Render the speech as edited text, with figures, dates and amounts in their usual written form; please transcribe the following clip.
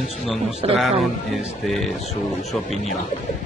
Nos mostraron su opinión.